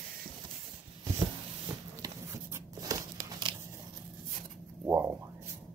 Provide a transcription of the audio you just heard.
Wow.